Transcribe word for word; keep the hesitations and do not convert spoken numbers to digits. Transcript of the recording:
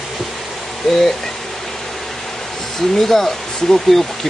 えー、炭がすごくよくき